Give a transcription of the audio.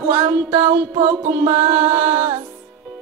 Aguanta un poco más.